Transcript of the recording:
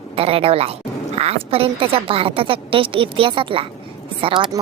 तर रडवला आहे. आजपर्यंतच्या भारताच्या टेस्ट इतिहासातला सर्वात.